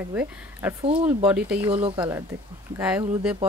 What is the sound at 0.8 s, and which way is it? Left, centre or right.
Speech, right.